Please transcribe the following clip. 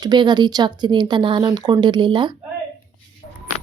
ಬೇಗ ರೀಚ್ ಆಗ್ತೀನಿ ಅಂತ ನಾನು ಅಂದ್ಕೊಂಡಿರಲಿಲ್ಲ.